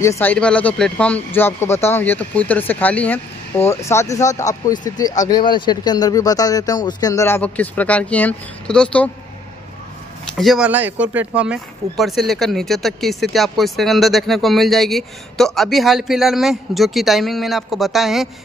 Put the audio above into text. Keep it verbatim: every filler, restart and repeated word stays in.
ये साइड वाला तो प्लेटफॉर्म जो आपको बता रहा हूँ ये तो पूरी तरह से खाली है। और साथ ही साथ आपको स्थिति अगले वाले सेट के अंदर भी बता देता हूँ, उसके अंदर आप किस प्रकार की हैं। तो दोस्तों ये वाला एक और प्लेटफॉर्म है, ऊपर से लेकर नीचे तक की स्थिति आपको इसके अंदर देखने को मिल जाएगी। तो अभी हाल फिलहाल में जो कि टाइमिंग मैंने आपको बताए हैं।